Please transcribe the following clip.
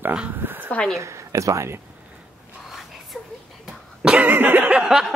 It's behind you. It's behind you. Oh, there's Selena.